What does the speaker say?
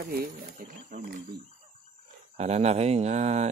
Alana rhe nga.